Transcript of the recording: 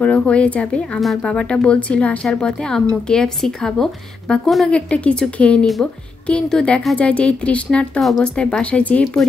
হয়ে যাবে। আমার বাবাটা বলছিল আসার পথে আম্মু কেএফসি খাবো বা কোনো একটা কিছু খেয়ে নিব, কিন্তু দেখা যায় যে এই তৃষ্ণার্ত অবস্থায় বাসায় যে